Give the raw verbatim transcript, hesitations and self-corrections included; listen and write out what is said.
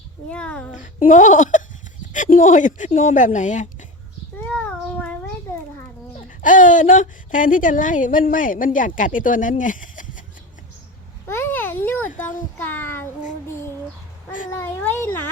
เนี่ย โง่ โง่อยู่โง่แบบไหนอะ เรื่องเอาไว้ไม่เดินทางเนี่ย เออเนาะแทนที่จะไล่มันไม่ มันอยากกัดไอตัวนั้นไง ไม่เห็นอยู่ตรงกลางอูดี มันเลยไม่นะ